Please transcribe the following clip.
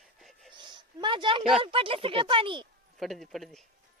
माझ्या अंगावर पडले सगळं पाणी. पडदे पडदे.